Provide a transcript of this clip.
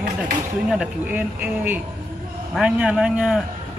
Beda, justru ini ada Q&A. Nanya-nanya.